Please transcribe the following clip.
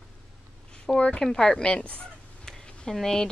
Four compartments, and they